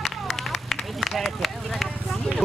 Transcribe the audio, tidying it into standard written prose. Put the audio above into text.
27.